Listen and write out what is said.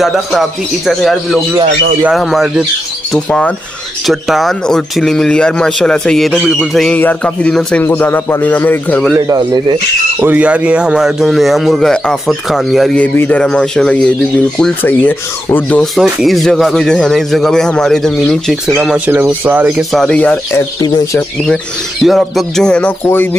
ज़्यादा ख़राब थी, इस वजह से यार व्लॉग नहीं आया था। और यार हमारे जो तूफ़ान, चट्टान और चिली मिली यार माशाल्लाह से ये तो बिल्कुल सही है यार। काफ़ी दिनों से इनको दाना पानी ना मेरे घर वाले डाल रहे थे। और यार ये हमारा जो नया मुर्गा है आफत खान यार ये भी इधर है माशाल्लाह, ये भी बिल्कुल सही है। और दोस्तों इस जगह पे जो है ना, इस जगह पे हमारे जो मिनी चिक्स है ना माशाल्लाह वो सारे के सारे यार एक्टिव है, एक्टिव है यार। अब तक जो है ना कोई भी।